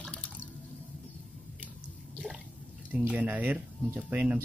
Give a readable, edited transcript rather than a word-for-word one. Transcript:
Ketinggian air mencapai 6